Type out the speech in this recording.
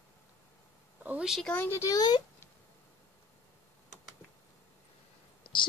Oh, is she going to do it?